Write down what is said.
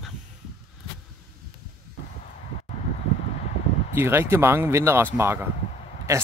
I rigtig mange vinterrapsmarker er